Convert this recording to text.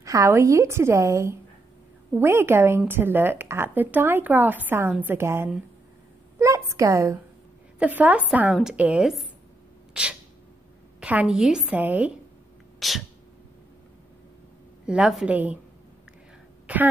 How are you today? We're going to look at the digraph sounds again. Let's go. The first sound is ch. Can you say ch? Lovely. Can